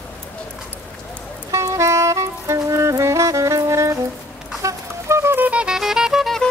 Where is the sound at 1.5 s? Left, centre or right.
Right.